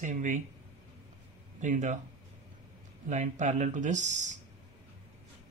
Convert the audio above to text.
Same way, bring the line parallel to this.